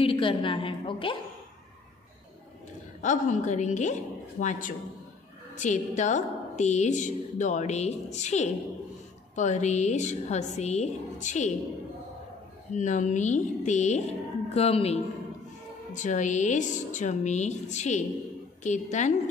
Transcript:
करना है। ओके, अब हम करेंगे વાંચો. ચેતક તેજ દોડે છે, પરેશ હસે છે, નમી તે ગમે, જયેશ જમે છે, કેતન.